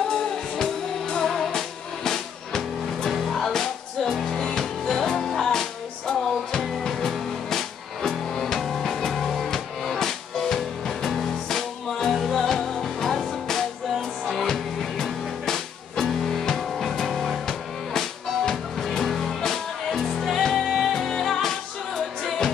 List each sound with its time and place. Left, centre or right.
0.1 s music: left
1.3 s music: centre
3.3 s music: centre